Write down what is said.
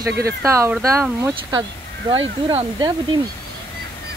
گرفته آورده. مو چقدر رای دور آمده بودیم.